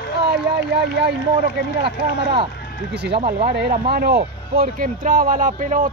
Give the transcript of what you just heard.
Ay, ay, ay, ay, Moro que mira la cámara. Y que se llama Álvarez, era mano, porque entraba la pelota.